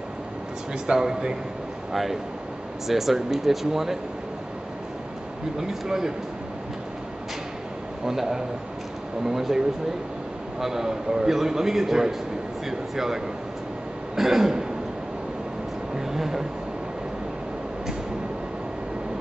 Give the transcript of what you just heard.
This freestyling thing. All right. Is there a certain beat that you wanted? Let me spit on your beat. On the one Jay Rich made? On yeah, let me get Jay Rich's beat. Let's see how that goes.